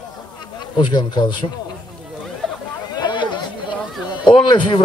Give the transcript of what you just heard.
Hoş geldin kardeşim. 10 lef.